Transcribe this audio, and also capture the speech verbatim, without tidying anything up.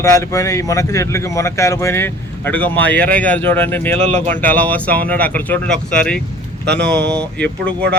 రాలిపోయినాయి. ఈ మునక చెట్లకి మునక్కాయలు పోయినాయి. అడుగు మా ఏరయ్య గారు చూడండి, నీళ్ళల్లో కొంట ఎలా వస్తా ఉన్నాడు. అక్కడ చూడండి ఒకసారి. తను ఎప్పుడు కూడా.